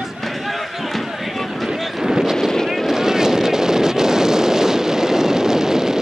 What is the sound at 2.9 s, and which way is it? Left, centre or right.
Vehicle, centre.